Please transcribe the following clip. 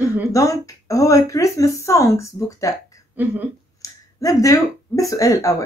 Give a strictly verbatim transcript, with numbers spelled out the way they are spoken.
Donc هو Christmas songs book tag. نبداو بالسؤال الأول.